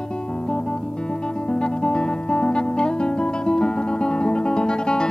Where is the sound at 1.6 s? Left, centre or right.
Left.